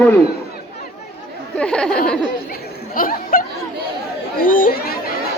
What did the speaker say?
বলুন।